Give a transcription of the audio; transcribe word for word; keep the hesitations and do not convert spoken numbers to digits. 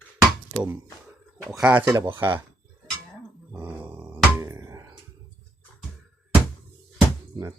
ต้ม เอาข่าใส่แล้วบ่ข่า อ๋อนี่ นะ